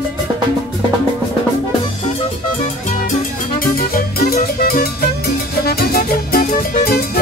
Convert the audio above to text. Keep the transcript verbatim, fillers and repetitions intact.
(no speech)